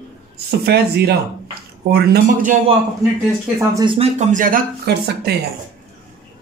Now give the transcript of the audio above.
सफ़ेद ज़ीरा और नमक जो है वो आप अपने टेस्ट के हिसाब से इसमें कम ज़्यादा कर सकते हैं।